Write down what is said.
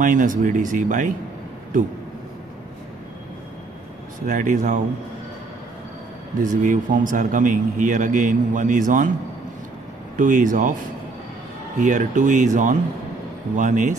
Minus VDC by 2. So that is how these waveforms are coming. Here again 1 is on, 2 is off. Here 2 is on, 1 is